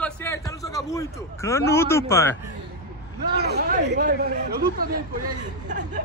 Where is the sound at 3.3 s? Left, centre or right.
Right.